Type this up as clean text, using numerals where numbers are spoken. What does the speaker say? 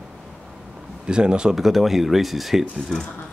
This one not so, because that one he raised his head, you see.